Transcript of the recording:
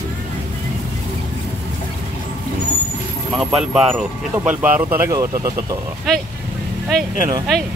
Mga balbaro. Ito balbaro talaga oh. Ito. Ay! Ay! Yan oh. Ay!